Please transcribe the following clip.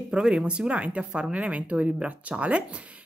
Proveremo sicuramente a fare un elemento per il bracciale.